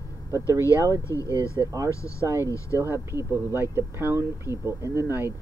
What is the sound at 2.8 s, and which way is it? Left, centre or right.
Speech, right.